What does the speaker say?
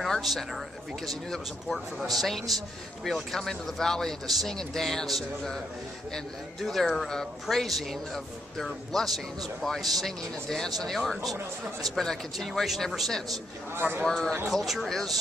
Arts Center because he knew that it was important for the saints to be able to come into the valley and to sing and dance and do their praising of their blessings by singing and dancing the arts. It's been a continuation ever since. Part of our culture is